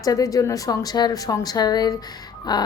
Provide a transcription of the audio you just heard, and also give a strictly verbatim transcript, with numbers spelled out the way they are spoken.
বাচ্চাদের জন্য সংসার, সংসারের।